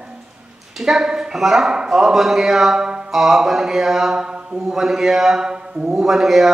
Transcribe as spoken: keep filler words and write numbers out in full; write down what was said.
ठीक है, हमारा अ बन गया, आ बन गया, उ बन गया, ऊ बन गया।